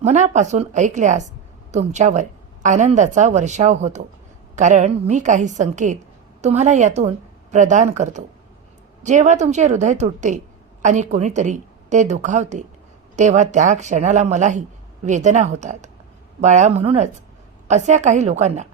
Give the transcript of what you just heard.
मनापासून ऐकल्यास तुमच्यावर आनंदाचा वर्षाव होतो, कारण मी काही संकेत तुम्हाला यातून प्रदान करतो. जेव्हा तुमचे हृदय तुटते आणि कोणीतरी ते दुखावते, तेव्हा त्या क्षणाला मलाही वेदना होतात बाळा. म्हणूनच अशा काही लोकांना.